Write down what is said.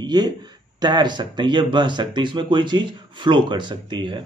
ये तैर सकते हैं, ये बह सकते हैं, इसमें कोई चीज फ्लो कर सकती है।